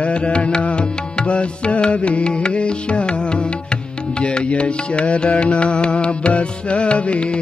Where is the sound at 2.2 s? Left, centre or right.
Left.